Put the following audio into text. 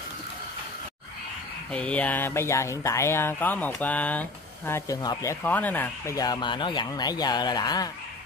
Thì bây giờ hiện tại có một trường hợp đẻ khó nữa nè. Bây giờ mà nó dặn nãy giờ là đã.